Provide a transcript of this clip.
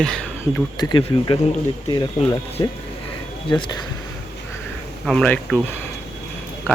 দূর থেকে ভিউটা কিন্তু দেখতে এরকম লাগছে। জাস্ট আমরা একটু।